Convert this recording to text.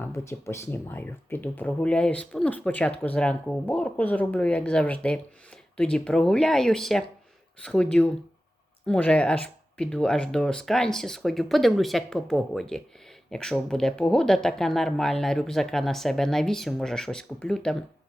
Мабуть, і поснімаю. Піду прогуляюсь. Ну, спочатку зранку уборку зроблю, як завжди. Тоді прогуляюся, сходю. Може, аж піду аж до Скансі сходю, подивлюся, як по погоді. Якщо буде погода така нормальна, рюкзака на себе навісю, може, щось куплю там.